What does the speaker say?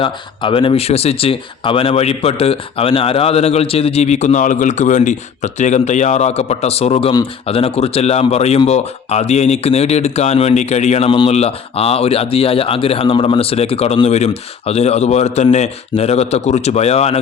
അവനെ വിശ്വസിച്ച് അവനെ വഴിപ്പെട്ട് അവനെ ആരാധനകൾ ചെയ്ത് ജീവിക്കുന്ന ആളുകൾക്ക് വേണ്ടി പ്രത്യേകം തയ്യാറാക്കപ്പെട്ട സ്വർഗം, അതിനെക്കുറിച്ചെല്ലാം പറയുമ്പോൾ അത് എനിക്ക് നേടിയെടുക്കാൻ വേണ്ടി കഴിയണമെന്നുള്ള ആ ഒരു അതിയായ ആഗ്രഹം നമ്മുടെ മനസ്സിലേക്ക് കടന്നു വരും. അതുപോലെ തന്നെ നരകത്തെക്കുറിച്ച് ഭയാനക.